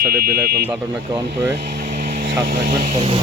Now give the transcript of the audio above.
সাইডে bell icon বাটনটাকে on করে সাথে থাকবেন। পরবর্তী।